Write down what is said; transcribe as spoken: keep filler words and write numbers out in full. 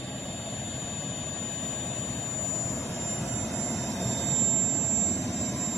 (no speech)